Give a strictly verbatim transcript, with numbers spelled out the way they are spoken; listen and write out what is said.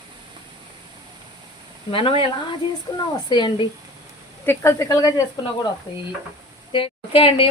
మనం ఎలా చేసుకున్నా వస్తాయండి, తిక్కలు తిక్కలుగా చేసుకున్నా కూడా వస్తాయి. ఓకే అండి.